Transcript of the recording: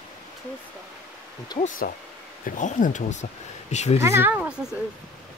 Toaster. Ein Toaster. Wir brauchen einen Toaster. Ich will diese. Keine Ahnung, was das ist.